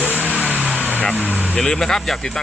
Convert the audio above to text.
นะครับอย่าลืมนะครับอยากติดตั้ง